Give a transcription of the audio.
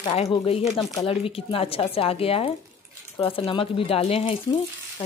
Fry हो गई है एकदम, कलर भी कितना अच्छा से आ गया है। थोड़ा सा नमक भी डाले हैं इसमें।